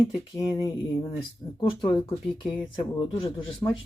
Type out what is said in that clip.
Такі, і вони коштували копійки. Це було дуже-дуже смачно.